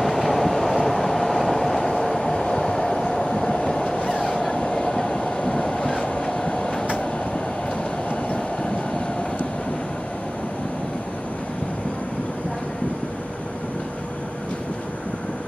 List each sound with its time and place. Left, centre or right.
0.0 s train: centre; by 6.7 s left